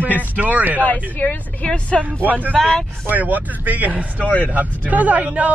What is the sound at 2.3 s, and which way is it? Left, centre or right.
Speech, right.